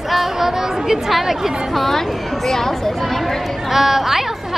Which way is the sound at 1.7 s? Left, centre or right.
Centre.